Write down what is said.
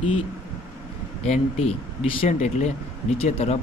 E N T, descent એટલે નીચે તરફ.